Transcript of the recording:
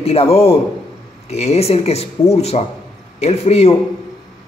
Ventilador, que es el que expulsa el frío.